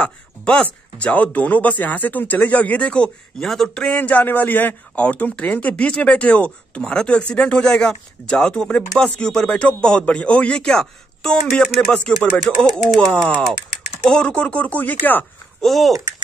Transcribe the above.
बस जाओ दोनों बस यहाँ से तुम चले जाओ। ये देखो यहाँ तो ट्रेन जाने वाली है और तुम ट्रेन के बीच में बैठे हो, तुम्हारा तो एक्सीडेंट हो जाएगा। जाओ तुम अपने बस के ऊपर बैठो, बहुत बढ़िया। ओह ये क्या, तुम भी अपने बस के ऊपर बैठो। ओह वाह, ओह रुको रुको रुको, ये क्या, ओह।